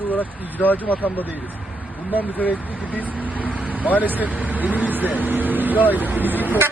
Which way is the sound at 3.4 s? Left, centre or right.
Right.